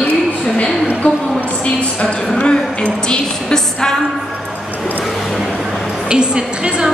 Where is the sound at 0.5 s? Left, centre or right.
Left.